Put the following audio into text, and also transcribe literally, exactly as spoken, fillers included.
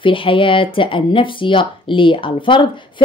في الحياة النفسية للفرد.